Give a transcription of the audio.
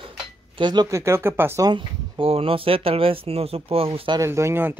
¿Qué es lo que creo que pasó? O no sé, tal vez no supo ajustar el dueño.